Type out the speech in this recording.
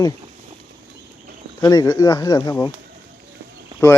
ทางนี้ก็เอื้อคือกันครับผม ตัว